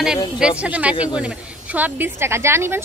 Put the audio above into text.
মানে ড্রেসের সাথে ম্যাচিং করে নেবেন। সব 20 টাকা, যা নেবেন।